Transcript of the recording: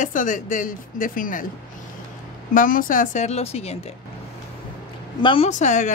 Esto de final. Vamos a hacer lo siguiente. Vamos a